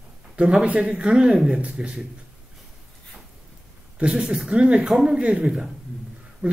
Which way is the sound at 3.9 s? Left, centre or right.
Right.